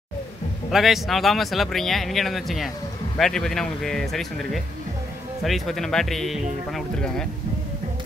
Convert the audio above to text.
Hello guys, நான் Thomas. எல்லாம் போகிறீங்க. எங்கே என்ன வச்சுங்க, பேட்டரி பார்த்தீங்கன்னா உங்களுக்கு சர்வீஸ் வந்திருக்கு. சர்வீஸ் பார்த்தீங்கன்னா பேட்டரி பண்ண கொடுத்துருக்காங்க.